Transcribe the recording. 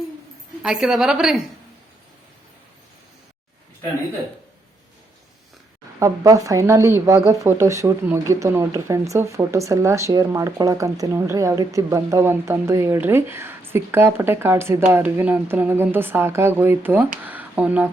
ಹಾಕಿದ ಬರಬ್ರಿ. ಇಷ್ಟೇನ ಇದು? ಹಬ್ಬ ಫೈನಲಿ ಇವಾಗ ಫೋಟೋ ಶೂಟ್ ಮುಗೀತು ನೋಡ್ರಿ ಫ್ರೆಂಡ್ಸು. ಫೋಟೋಸ್ ಎಲ್ಲ ಶೇರ್ ಮಾಡ್ಕೊಳಕಂತ ನೋಡ್ರಿ, ಯಾವ ರೀತಿ ಬಂದವ ಅಂತಂದು ಹೇಳ್ರಿ. ಸಿಕ್ಕಾಪಟ್ಟೆ ಕಾಡ್ಸಿದ ಅರ್ವಿನ ಅಂತೂ, ನನಗಂತೂ ಸಾಕಾಗೋಯ್ತು ಅವನ್ನ.